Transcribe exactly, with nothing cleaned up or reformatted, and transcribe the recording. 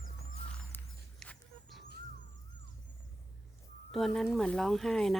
ตัวนั้นเหมือนร้องไห้นะ